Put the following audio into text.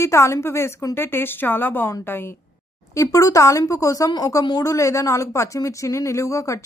తాలింపు వేసుకుంటే టేస్ట్ చాలా బాగుంటాయి. ఇప్పుడు తాలింపు కోసం ఒక 3 లేదా 4 పచ్చిమిర్చిని నిలువుగా కట్.